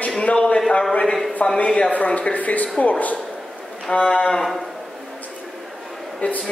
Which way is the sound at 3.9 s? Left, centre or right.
Left.